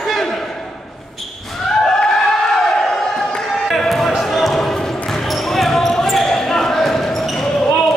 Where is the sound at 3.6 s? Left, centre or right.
Centre.